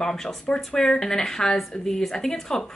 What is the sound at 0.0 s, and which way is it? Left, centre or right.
A woman's voice, centre.